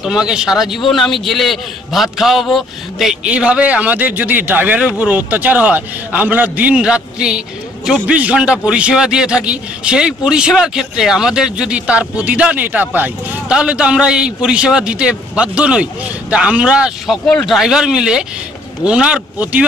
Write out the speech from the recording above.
তোমাকে সারা জীবন আমি জেলে ভাত খাওয়াবো। তো এইভাবে আমাদের যদি ড্রাইভারের উপর অত্যাচার হয়, আমরা দিন রাত্রি 24 ঘন্টা পরিষেবা দিয়ে থাকি। সেই পরিষেবার ক্ষেত্রে আমাদের যদি তার প্রতিদান এটা পাই, তাহলে তো আমরা এই পরিষেবা দিতে বাধ্য নই। তা আমরা সকল ড্রাইভার মিলে ওনার প্রতিবাদ।